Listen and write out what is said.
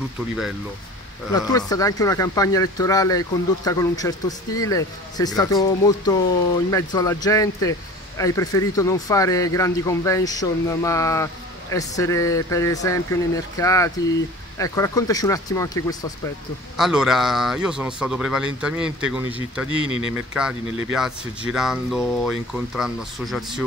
Brutto livello. La tua è stata anche una campagna elettorale condotta con un certo stile, sei stato molto in mezzo alla gente, hai preferito non fare grandi convention ma essere per esempio nei mercati. Ecco, raccontaci un attimo anche questo aspetto. Allora, io sono stato prevalentemente con i cittadini, nei mercati, nelle piazze, girando e incontrando associazioni.